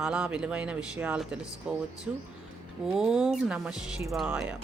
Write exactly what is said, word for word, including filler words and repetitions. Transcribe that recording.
చాలా విలువైన విషయాలు తెలుసుకోవచ్చు. ఓం నమ శివాయ.